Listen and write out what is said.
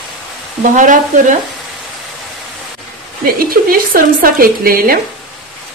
Baharatları ve 2 diş sarımsak ekleyelim.